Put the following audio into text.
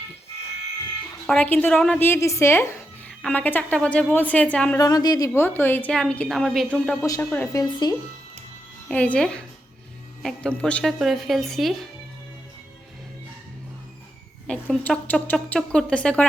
ওরা কিন্তু রওনা দিয়ে দিছে, আমাকে 4টা বাজে বলছে যে আমরা রওনা দিয়ে দিব। তো এই যে আমি কিন্তু আমার বেডরুমটা পরিষ্কার করে ফেলছি, এই যে একদম পরিষ্কার করে ফেলছি, একদম চকচক চকচক করতেছে ঘর।